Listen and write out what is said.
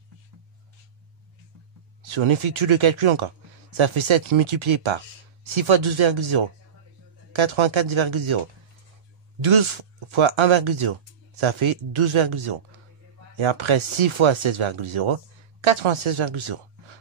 Si on effectue le calcul encore, ça fait 7 multiplié par 6 fois 12,0, 84,0. 12 fois 1,0, ça fait 12,0. Et après 6 fois 16,0, 96,0.